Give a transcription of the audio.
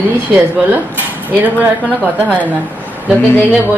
Delicious বলো, এর উপর আর কোনো কথা হয় না। লোকে দেখলে।